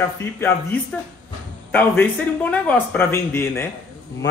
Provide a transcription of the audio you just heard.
A FIPE à vista, talvez seria um bom negócio para vender, né?